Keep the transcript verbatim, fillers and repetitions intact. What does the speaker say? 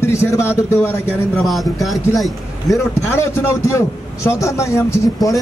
शेरबहादुर देउवा र ज्ञानेन्द्र बहादुर कार्कीलाई मेरो ठाडो चुनौती हो, सदनमा एमसिसी पढेर।